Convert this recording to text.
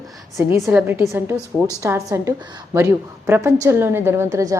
సినీ celebrities అంటూ, sports stars అంటూ మరియు ప్రపంచంలోనే ధనవంతుల.